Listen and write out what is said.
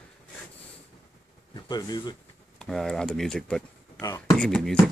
You play the music? I don't have the music, but Oh. You can be the music.